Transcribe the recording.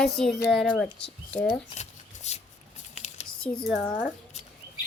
Scissor വച്ചിട്ട് scissor.